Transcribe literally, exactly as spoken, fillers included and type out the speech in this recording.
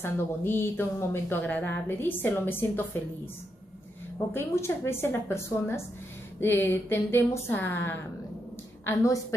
Bonito, en un momento agradable. Díselo, me siento feliz. ¿Ok? Muchas veces las personas eh, tendemos a, a no expresar.